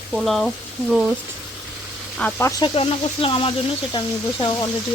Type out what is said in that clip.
Pulao, roast আর পাট শাক রান্না করছিলাম আমার জন্য, সেটা আমি বসে অলরেডি।